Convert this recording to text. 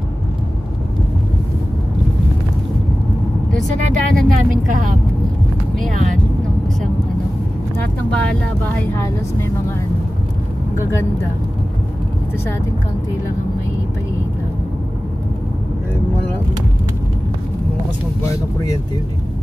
Doon sa nadaanan namin kahapon, may ano, ng isang ano, lahat ng bahay halos may mga ano, ang gaganda. Ito sa atin kaunti lang ang may pailaw. Eh, malakas magbayad ng kuryente yun eh.